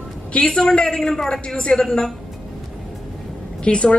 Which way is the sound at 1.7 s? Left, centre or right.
Centre.